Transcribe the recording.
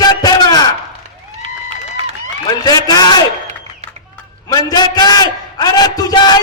ठेवा. म्हणजे काय? म्हणजे काय? अरे तुझ्या.